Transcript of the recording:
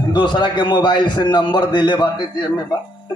दूसरा के मोबाइल से नंबर देले बाटे जेब में बा।